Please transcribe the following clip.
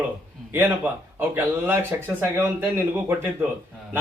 ಏನಪ್ಪ, ಅವಕ್ಕೆಲ್ಲ ಸಕ್ಸಸ್ ಆಗ್ಯಾವಂತೆ ನಿನಗೂ ಕೊಟ್ಟಿದ್ದು.